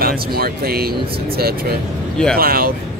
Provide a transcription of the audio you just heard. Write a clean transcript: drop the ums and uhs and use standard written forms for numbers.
About smart things, etc. Yeah. Cloud.